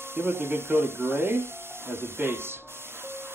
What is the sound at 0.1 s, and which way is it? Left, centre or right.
Speech, right.